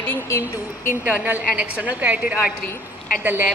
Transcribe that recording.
Into internal and external carotid artery at the level.